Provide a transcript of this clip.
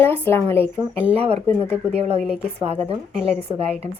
Hello, അസ്സലാമു അലൈക്കും. എല്ലാവർക്കും ഇന്നത്തെ പുതിയ വ്ളോഗിലേക്ക് സ്വാഗതം. എല്ലാവരും സുഖമായിട്ടും.